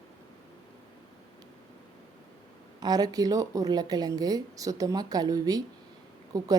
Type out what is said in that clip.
அரை கிலோ உருளைக்கிழங்கு சுத்தமாக கழுவி குக்கர்.